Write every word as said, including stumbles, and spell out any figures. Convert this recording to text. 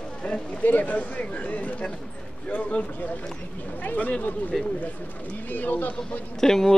Temur.